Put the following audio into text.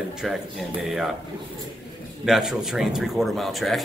Track and a natural terrain 3/4 mile track.